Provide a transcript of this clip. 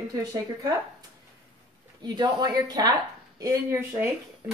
Into a shaker cup. You don't want your cat in your shake.